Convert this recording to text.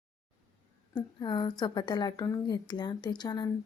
चपात्या लाटून घेतल्या. त्याच्यानंतर.